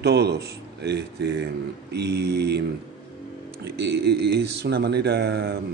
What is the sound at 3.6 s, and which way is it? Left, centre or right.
A man's voice, right.